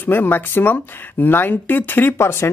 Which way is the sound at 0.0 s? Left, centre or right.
Left.